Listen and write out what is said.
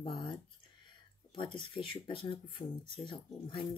Poate să fie și o persoană cu funcție sau cu haine.